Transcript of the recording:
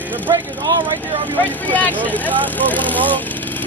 The brake is all right there on your First reaction.